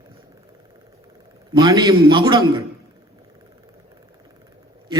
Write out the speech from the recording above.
மணி மகுடங்கள்.